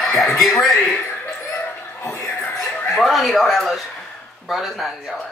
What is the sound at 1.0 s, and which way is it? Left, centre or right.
Chuckle, left.